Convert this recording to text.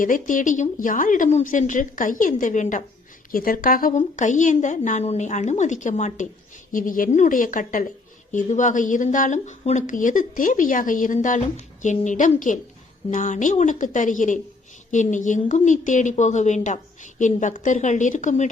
எதை தேடியும் யாரிடமும் சென்று கையேந்த வேண்டாம். எதற்காகவும் கையேந்த நான் உன்னை அனுமதிக்க மாட்டேன். இது என்னுடைய கட்டளை. எதுவாக இருந்தாலும், உனக்கு எது தேவையாக இருந்தாலும் என்னிடம் கேள், நானே உனக்கு தருகிறேன். என்னை எங்கும் நீ தேடி போக வேண்டாம். என் பக்தர்கள் இருக்கும்.